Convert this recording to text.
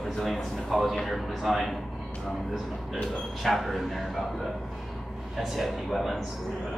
Resilience and Ecology and Urban Design. There's a chapter in there about the SCIP wetlands.